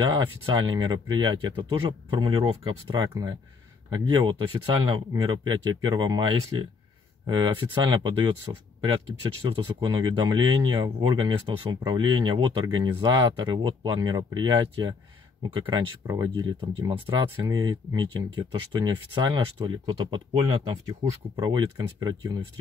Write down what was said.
Официальные мероприятия, это тоже формулировка абстрактная. А где вот официально мероприятие 1 мая, если официально подается в порядке 54 закона уведомления в орган местного самоуправления, вот организаторы, вот план мероприятия, ну, как раньше проводили там демонстрации, иные митинги, это что, неофициально, что ли? Кто-то подпольно там втихушку проводит конспиративную встречу.